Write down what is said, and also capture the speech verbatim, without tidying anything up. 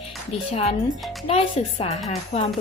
ดิฉันได้ศึกษาหาความ